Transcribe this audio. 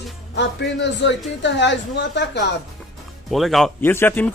Apenas R$ 80 no atacado. Pô, legal. E esse já tem.